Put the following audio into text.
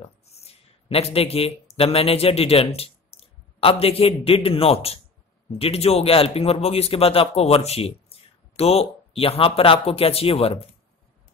Next देखिए, the manager didn't. अब देखिए did not, did जो हो गया हेल्पिंग वर्ब होगी, उसके बाद आपको वर्ब चाहिए, तो यहां पर आपको क्या चाहिए, वर्ब।